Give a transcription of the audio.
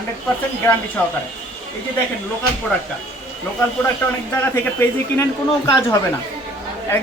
100% guarantee সহকারে। এই যে দেখেন লোকাল প্রোডাক্টটা অনেক জায়গা থেকে পেজে কিনেন, কোনো কাজ হবে না।